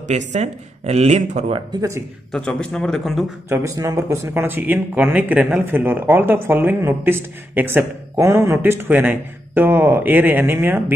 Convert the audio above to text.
Patient lean forward. ଠିକ୍ ଅଛି। ତ 24 ନମ୍ବର ଦେଖନ୍ତୁ, 24 ନମ୍ବର କ୍ୱେଶ୍ଚିନ୍ କ'ଣ ଅଛି? In chronic renal failure, all the following noticed except. କ'ଣ ନୋଟିସ୍ଡ ହୁଏ ନାହିଁ? ତ ଏରେ ଆନିମିଆ।